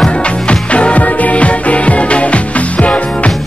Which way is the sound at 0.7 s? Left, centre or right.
Left.